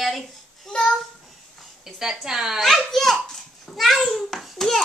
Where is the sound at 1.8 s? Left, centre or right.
Centre.